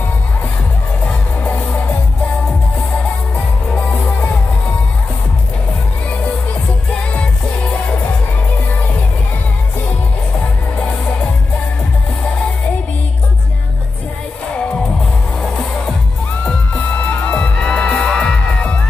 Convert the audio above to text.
Baby, 꼼짝 못할게.